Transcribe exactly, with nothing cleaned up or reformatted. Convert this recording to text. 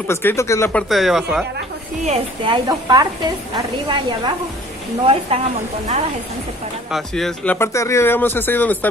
Pescadito, que es la parte de ahí abajo, ¿ah? Sí, abajo sí, este, hay dos partes, arriba y abajo. No están amontonadas, están separadas. Así es. La parte de arriba, digamos, es ahí donde está.